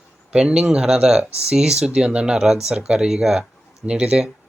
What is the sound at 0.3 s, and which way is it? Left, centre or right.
Speech, centre.